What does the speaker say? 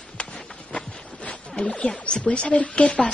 Alicia, ¿se puede saber qué pasa?